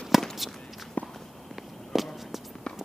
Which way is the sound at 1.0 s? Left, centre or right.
Left.